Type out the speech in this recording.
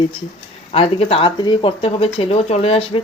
আর এদিকে তাড়াতাড়ি করতে হবে, ছেলেও চলে আসবে।